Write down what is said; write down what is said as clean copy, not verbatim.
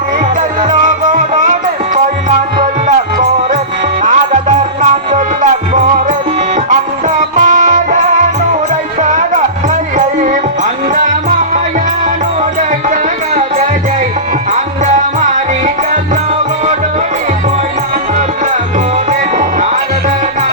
கல்லோகோடோடு போய் நான் சொல்ல போறேன், நாரதர் நான் சொல்ல போறேன். அந்த மாயனுடைத்த கதையை, அந்த மாயனுடைத்த கதையை, அந்த மாரி கல்லோகோடோடி போய் நான் சொல்ல போறேன், நாரதர்.